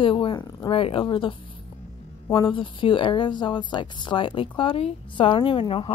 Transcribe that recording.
It went right over the one of the few areas that was like slightly cloudy, so I don't even know how.